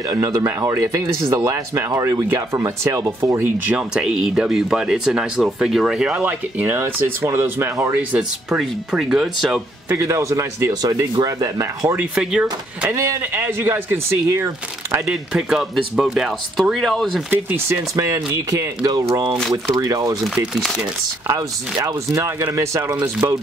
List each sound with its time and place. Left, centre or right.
0.1 s speech: right
3.6 s speech: centre
6.2 s speech: right
7.9 s speech: centre
9.9 s speech: right
10.7 s speech: right
12.2 s speech: centre
12.9 s speech: right
13.3 s speech: right
15.0 s speech: centre
17.3 s speech: right
17.9 s speech: right
21.4 s speech: right
22.4 s speech: right